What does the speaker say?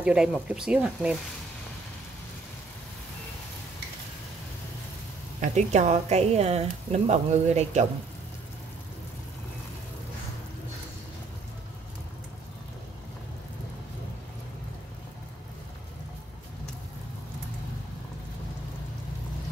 Vô đây một chút xíu hạt nêm. Tuyết cho cái nấm bào ngư ở đây trộn.